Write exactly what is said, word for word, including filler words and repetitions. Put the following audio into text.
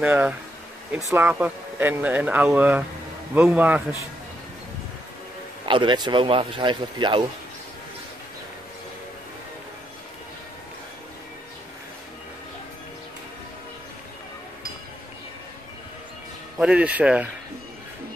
Uh, in slapen en, en oude woonwagens. Ouderwetse woonwagens eigenlijk, die oude. Maar dit is uh,